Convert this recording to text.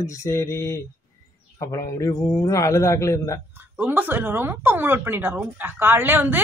சரி அப்புறம் அப்படியே ஊரும் அழுதாக்கள் இருந்தேன். ரொம்ப ரொம்ப மூட் அவுட் பண்ணிட்டான். ரொம்ப காலையிலே வந்து.